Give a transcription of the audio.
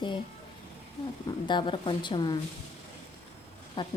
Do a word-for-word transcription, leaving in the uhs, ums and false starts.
దబర కొంచెం.